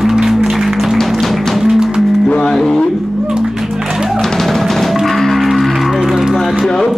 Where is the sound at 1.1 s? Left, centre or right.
Centre.